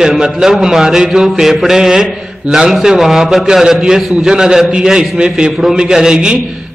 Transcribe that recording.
मतलब हमारे जो फेफड़े हैं, लंग्स है, वहां पर क्या आ जाती है? सूजन आ जाती है। इसमें फेफड़ों में क्या आ जाएगी?